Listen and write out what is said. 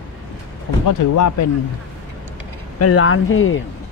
ผมก็ถือว่าเป็นร้านที่